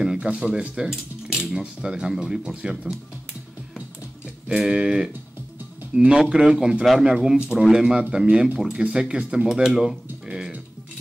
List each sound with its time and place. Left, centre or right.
0.0 s a sound: centre
0.4 s cutlery: centre
4.5 s cutlery: centre
10.2 s music: centre